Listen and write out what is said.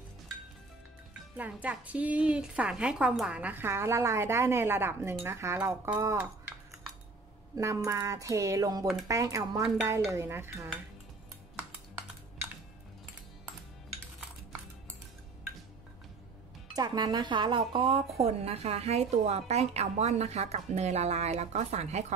หลังจากที่สารให้ความหวานนะคะละลายได้ในระดับหนึ่งนะคะเราก็ นำมาเทลงบนแป้งอัลมอนด์ได้เลยนะคะ จากนั้นนะคะเราก็คนนะคะให้ตัวแป้งอัลมอนด์นะคะกับเนยละลายแล้วก็สารให้ความ